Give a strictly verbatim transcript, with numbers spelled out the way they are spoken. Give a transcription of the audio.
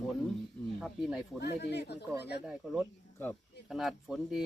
ฝน อืม ถ้าปีไหนฝนไม่ดีมันก็รายได้ก็ลด ครับ ขนาดฝนดี